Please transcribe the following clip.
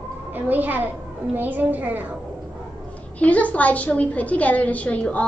And we had an amazing turnout. Here's a slideshow we put together to show you all.